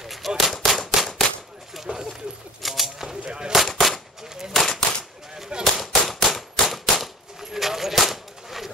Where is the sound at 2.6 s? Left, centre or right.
Centre.